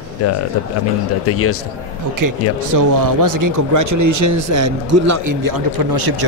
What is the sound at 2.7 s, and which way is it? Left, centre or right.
A man's voice, right.